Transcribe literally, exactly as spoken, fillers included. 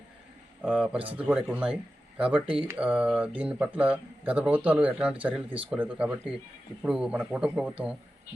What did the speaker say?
ఆ, పరిస్థితులు కూడా ఇక్కడ ఉన్నాయి. కాబట్టి ఆ, దీని పట్ల గత ప్రభుత్వాలు ఎట్లాంటి చర్యలు తీసుకోలేదు. కాబట్టి ఇప్పుడు మన కూటమి ప్రభుత్వం.